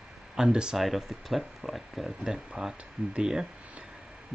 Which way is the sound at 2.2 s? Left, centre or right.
Centre.